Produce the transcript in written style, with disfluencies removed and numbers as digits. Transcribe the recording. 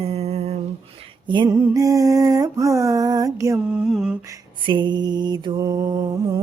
என்ன பாக்கியம் செய்தோமோ.